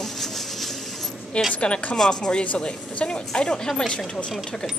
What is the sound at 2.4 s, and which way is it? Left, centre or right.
Speech, left.